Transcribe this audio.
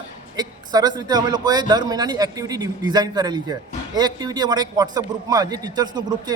એક સરસ રીતે અમે લોકોએ દર મહિનાની એક્ટિવિટી ડિઝાઇન કરેલી છે. એ એક્ટિવિટી અમારા એક વોટ્સઅપ ગ્રુપમાં, જે ટીચર્સનું ગ્રુપ છે.